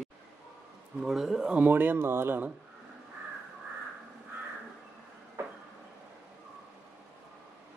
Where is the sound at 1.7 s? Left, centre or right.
Right.